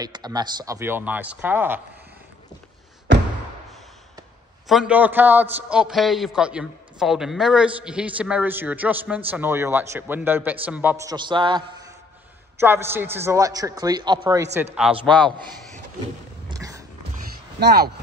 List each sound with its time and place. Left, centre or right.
0.0 s a man's voice: centre
4.6 s a man's voice: centre
15.2 s speech: centre
16.4 s a sound: centre
17.6 s speech: right